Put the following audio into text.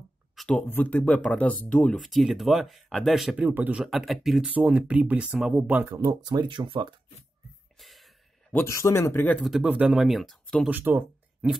Что ВТБ продаст долю в Теле2, а дальше прибыль пойдет уже от операционной прибыли самого банка. Но смотрите, в чем факт. Вот что меня напрягает в ВТБ в данный момент. В том, что не в